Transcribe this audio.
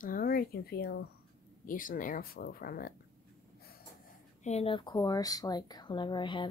I already can feel decent airflow from it. And of course, like, whenever I have